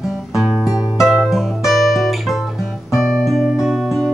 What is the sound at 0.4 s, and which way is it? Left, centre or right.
Music, centre.